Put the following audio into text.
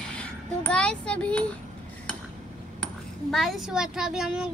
तो गाइस अभी बारिश हुआ था, अभी हम लोग।